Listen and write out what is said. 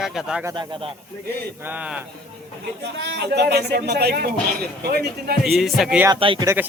गदा गदा गदा. हा. ही सगळी आता इकडे कशी.